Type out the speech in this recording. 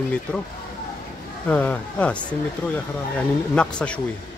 مترو. 60 مترو يا أخرى، يعني ناقصه شوية.